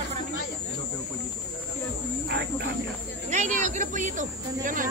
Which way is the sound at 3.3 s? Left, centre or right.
Right.